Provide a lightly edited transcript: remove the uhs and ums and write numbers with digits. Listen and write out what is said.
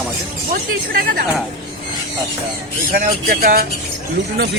আছে? 3200 টাকা দাম। হ্যাঁ, আচ্ছা, এখানে হচ্ছে একটা লুটিনো।